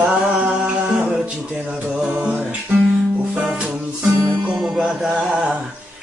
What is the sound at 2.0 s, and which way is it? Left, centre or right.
Music, right.